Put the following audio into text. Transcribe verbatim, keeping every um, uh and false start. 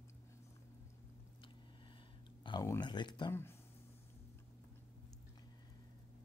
A una recta.